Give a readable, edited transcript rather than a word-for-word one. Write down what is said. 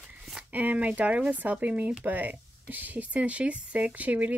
And my daughter was helping me, but since she's sick, she really